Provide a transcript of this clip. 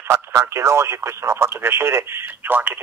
Fatto tanti elogi, questo mi ha fatto piacere, ci ho anche.